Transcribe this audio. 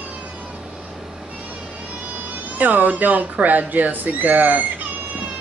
Oh, don't cry, Jessica.